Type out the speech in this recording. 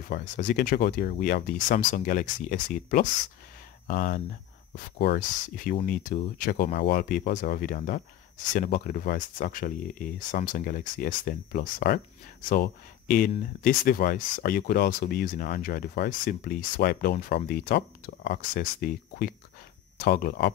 Device. As you can check out here, we have the Samsung Galaxy S8 Plus, and of course, if you need to check out my wallpapers, I have a video on that. See on the back of the device, it's actually a Samsung Galaxy S10 Plus. All right, so in this device, or you could also be using an Android device, simply swipe down from the top to access the quick toggle.